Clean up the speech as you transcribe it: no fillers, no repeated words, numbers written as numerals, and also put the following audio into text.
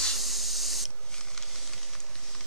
(no speech)